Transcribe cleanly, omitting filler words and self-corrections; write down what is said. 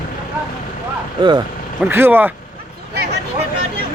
เออ มันคือว่า